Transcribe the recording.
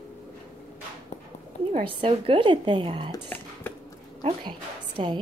You are so good at that. Okay, stay.